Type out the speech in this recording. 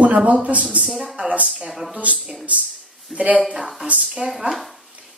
Una volta sencera a l'esquerra, en dos temps. Dreta, esquerra.